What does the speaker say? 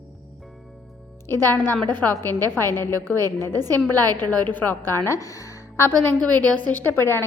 ഇതാണ് നമ്മുടെ ഫ്രോക്കിന്റെ final look വരുന്നത്. സിമ്പിളായിട്ടുള്ള ഒരു ഫ്രോക്കാണ്. അപ്പോൾ നിങ്ങൾക്ക് വീഡിയോസ് ഇഷ്ടപ്പെടുകയാണെങ്കിൽ